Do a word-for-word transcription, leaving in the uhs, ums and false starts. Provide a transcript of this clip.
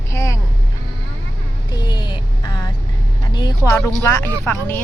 แข้ง ที่อ่าอันนี้ครัวรุงละอยู่ฝั่งนี้